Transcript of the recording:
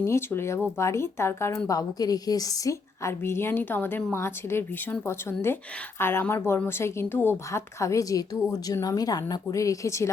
নিয়ে চলে যাব বাড়ি, তার কারণ বাবুকে রেখে এসেছি। আর বিরিয়ানি তো আমাদের মা ছেলের ভীষণ পছন্দের। আর আমার বরমশাই কিন্তু ও ভাত খাবে, যেহেতু ওর জন্য আমি রান্না করে রেখেছিলাম।